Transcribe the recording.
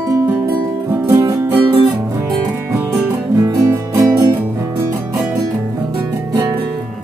(no speech)